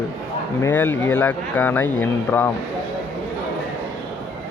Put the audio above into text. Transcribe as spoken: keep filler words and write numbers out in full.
மேல் இலக்கண இன்றாம்.